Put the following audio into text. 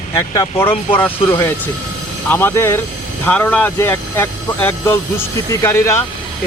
একটা পরম্পরা শুরু হয়েছে। আমাদের ধারণা যে একদল দুষ্কৃতিকারীরা।